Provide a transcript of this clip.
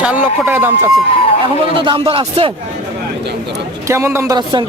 4 লক্ষ টাকা দাম চাচ্ছে। এখন পর্যন্ত দাম দর আসছে? কেমন দাম দর আসছে?